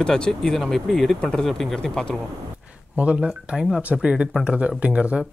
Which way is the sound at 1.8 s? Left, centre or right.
Centre.